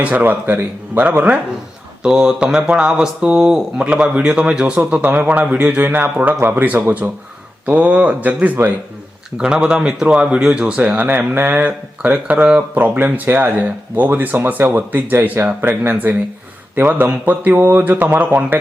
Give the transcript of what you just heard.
શરૂઆત કરી, બરાબર ને? તો તમે પણ આ વસ્તુ, મતલબ આ વિડીયો તમે જોશો તો તમે પણ આ વિડીયો જોઈને આ પ્રોડક્ટ વાપરી શકો છો. તો જગદીશભાઈ, ઘણા બધા મિત્રો આ વિડીયો જોશે અને એમને ખરેખર પ્રોબ્લેમ છે, આજે બહુ બધી સમસ્યાઓ વધતી જ જાય છે આ પ્રેગ્નન્સીની, તેવા દંપતીઓ જો તમારો કોન્ટેક્ટ